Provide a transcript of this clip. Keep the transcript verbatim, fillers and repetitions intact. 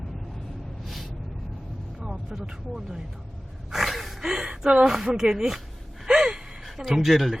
아, 앞에서 초보운전이다. 저거 괜히. 정지해를.